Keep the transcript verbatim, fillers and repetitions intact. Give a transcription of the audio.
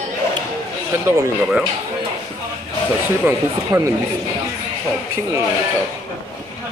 팬더검인가봐요. 자, 칠 번 국수 파는 미스터 핑. 자.